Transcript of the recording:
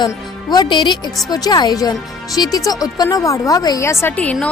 व डेअरी एक्स्पोचे आयोजन. शेतीचं उत्पन्न वाढवावे यासाठी.